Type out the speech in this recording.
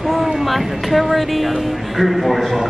My security.